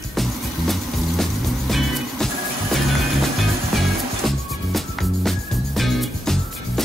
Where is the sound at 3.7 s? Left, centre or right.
Centre.